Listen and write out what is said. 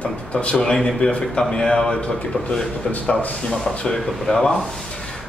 Ten silný NIMBY efekt tam je, ale je to taky proto, jak to ten stát s nima pracuje, jak to prodává.